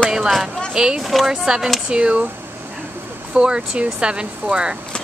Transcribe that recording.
Layla, A4724274.